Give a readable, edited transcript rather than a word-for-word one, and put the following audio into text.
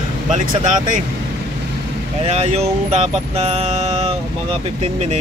Balik sa dati. Kaya yung dapat na mga 15 minutes.